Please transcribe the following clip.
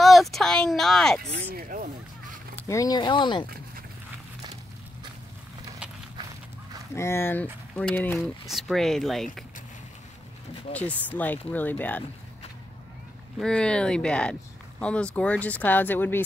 Love tying knots. You're in your element. You're in your element. And we're getting sprayed like, just like really bad. Really bad. All those gorgeous clouds. It would be